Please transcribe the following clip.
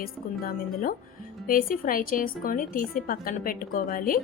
వేసుకుందాం. ఇందులో వేసి ఫ్రై చేసుకొని తీసి పక్కన పెట్టుకోవాలి.